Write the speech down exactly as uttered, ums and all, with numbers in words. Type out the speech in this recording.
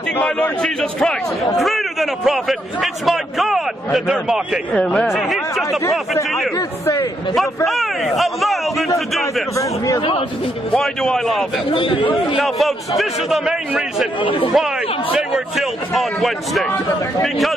My Lord Jesus Christ, greater than a prophet. It's my God that they're mocking. Amen. See, he's just a prophet to you. I did say, But I allow them to do this. Why do I allow them? Now, folks, this is the main reason why they were killed on Wednesday. Because